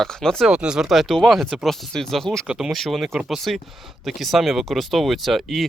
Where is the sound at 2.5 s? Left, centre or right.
Centre.